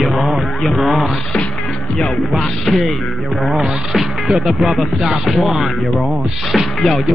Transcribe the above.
You're on, you're on. Yo, Rock K, you're on. To the brother Stop One, you're on. Yo, you.